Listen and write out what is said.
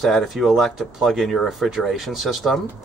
That if you elect to plug in your refrigeration system.